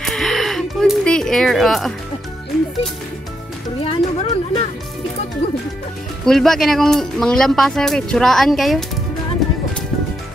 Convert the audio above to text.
Unti air ah. Insik. Koreano ba ron, ana? Ikot gud. Kulba kina kung manglampasa kay tsuraan kayo. Tsuraan tayo.